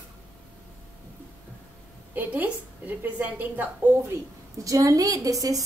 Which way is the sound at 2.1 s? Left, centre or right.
Centre.